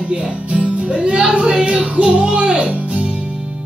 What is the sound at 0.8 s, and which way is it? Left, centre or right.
Music, right.